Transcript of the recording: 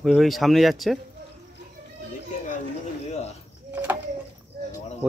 ওই ওই সামনে যাচ্ছে।